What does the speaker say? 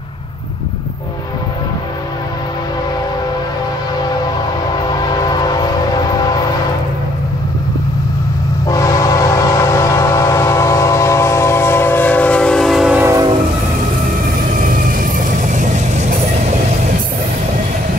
(no speech)